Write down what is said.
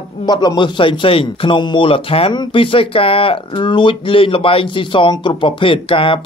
បទល្មើសផ្សេងៗក្នុងមូលដ្ឋាន ពិសេសការលួចលេងល្បែងស៊ីសងគ្រប់ប្រភេទ ការ